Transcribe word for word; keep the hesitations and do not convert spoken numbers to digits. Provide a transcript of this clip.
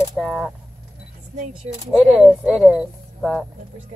At that. It's nature. It is, it is, but.